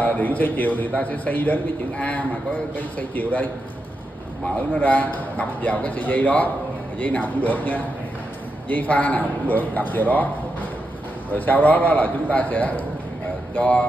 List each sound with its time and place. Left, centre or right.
0.0 s a man's voice: left
4.7 s a man's voice: left